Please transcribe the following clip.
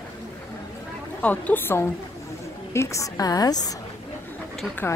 O, tu są XS. Czekaj.